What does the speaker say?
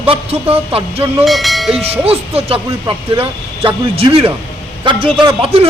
ব্যর্থতা, তার জন্য এই সমস্ত চাকরি প্রার্থীরা, চাকরিজীবীরা কার্যত তারা বাতিল।